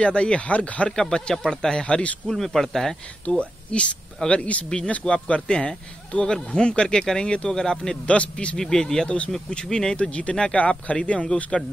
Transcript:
ज़्यादा ये हर घर का बच्चा पढ़ता है, हर स्कूल में पढ़ता है। तो अगर इस बिजनेस को आप करते हैं तो अगर घूम करके करेंगे तो अगर आपने 10 पीस भी बेच दिया तो उसमें कुछ भी नहीं, तो जितना का आप खरीदे होंगे उसका।